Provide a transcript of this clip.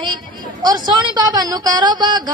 और सोनी बाबा नु करो।